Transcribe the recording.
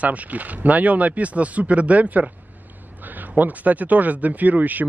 Сам шкив. На нем написано Супер Демпфер. Он, кстати, тоже с демпфирующим